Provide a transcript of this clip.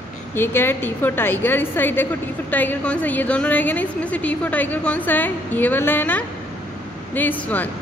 ये क्या है? T for tiger. इस साइड देखो, T for tiger कौन सा? ये दोनों रह गए ना, इसमें से T for tiger कौन सा है? ये वाला है ना, this one.